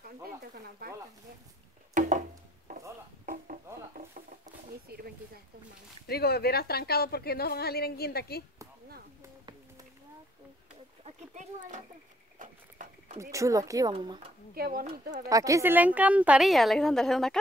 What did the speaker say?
Contento con las vacas. Ni sirven quizás estos manos. Rigo, me hubieras trancado porque no van a salir en guinda aquí. No. Aquí tengo el otro. Chulo aquí va, mamá. Qué bonito se ve. Aquí sí le encantaría a Alexander hacer una casa.